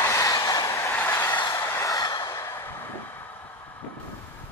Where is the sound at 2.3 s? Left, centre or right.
Left.